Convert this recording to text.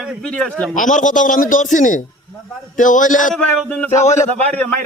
আমার কথা আমি ধরছি নি। তে হইলে।